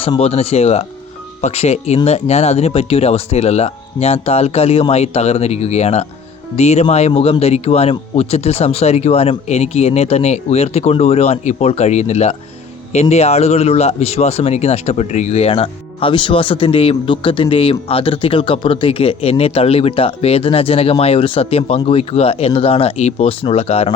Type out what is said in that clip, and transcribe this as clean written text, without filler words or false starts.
അഭിസംബോധന ചെയ്യുക. പക്ഷേ ഇന്ന് ഞാൻ അതിന് പറ്റിയൊരു അവസ്ഥയിലല്ല. ഞാൻ താൽക്കാലികമായി തകർന്നിരിക്കുകയാണ്. ധീരമായ മുഖം ധരിക്കുവാനും ഉച്ചത്തിൽ സംസാരിക്കുവാനും എനിക്ക് എന്നെ തന്നെ ഉയർത്തിക്കൊണ്ടുവരുവാൻ ഇപ്പോൾ കഴിയുന്നില്ല. എൻ്റെ ആളുകളിലുള്ള വിശ്വാസം എനിക്ക് നഷ്ടപ്പെട്ടിരിക്കുകയാണ്. അവിശ്വാസത്തിൻ്റെയും ദുഃഖത്തിൻ്റെയും അതിർത്തികൾക്കപ്പുറത്തേക്ക് എന്നെ തള്ളിവിട്ട വേദനാജനകമായ ഒരു സത്യം പങ്കുവയ്ക്കുക എന്നതാണ് ഈ പോസ്റ്റിനുള്ള കാരണം.